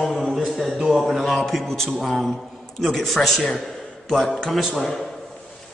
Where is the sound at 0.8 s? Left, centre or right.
Centre.